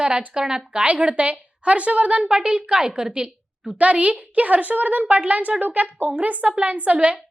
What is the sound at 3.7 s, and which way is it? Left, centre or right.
A woman's voice, right.